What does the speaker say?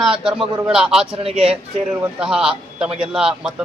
ಧರ್ಮಗುರುಗಳ ಆಚರಣೆಗೆ ಸೇರಿರುವಂತಹ ತಮಗೆಲ್ಲ ಮತ್ತೊಮ್ಮೆ.